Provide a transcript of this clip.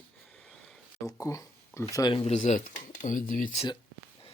Включаємо в розетку. А ви дивіться.